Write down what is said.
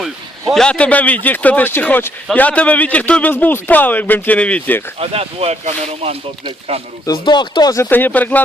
Я тебе витяг, то ти ще хочеш. Я тебе витяг, той би був спав, якби ти не витяг. А де твоя камероман, то, блядь, камеру? Здох теж, та є переклад.